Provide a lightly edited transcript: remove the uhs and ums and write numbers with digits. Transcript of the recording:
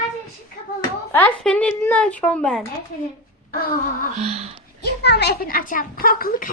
Sadece ışık kapalı olsun. Ben senin elini açıyorum ben. Efendim. Aa. İnsan Efe'nin açan korkulu.